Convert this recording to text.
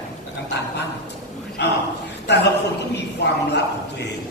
น้ำตาลปั้น แต่ละคนก็มีความลับของตัวเอง